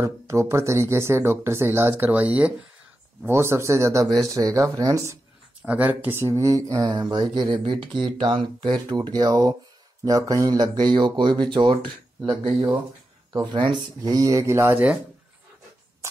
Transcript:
Proper तरीके से doctor से इलाज करवाइए, वो सबसे ज़्यादा बेस्ट रहेगा। फ्रेंड्स, अगर किसी भी भाई के रेबिट की टांग पैर टूट गया हो या कहीं लग गई हो, कोई भी चोट लग गई हो, तो फ्रेंड्स यही एक इलाज है।